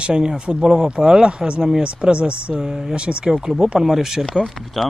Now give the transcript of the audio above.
Jasień futbolowo.pl. Z nami jest prezes Jasieńskiego Klubu, pan Mariusz Sierko. Witam.